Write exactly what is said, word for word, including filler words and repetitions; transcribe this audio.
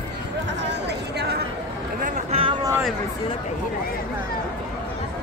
你㗎，咁樣咪啱咯，你咪笑得幾靚啊！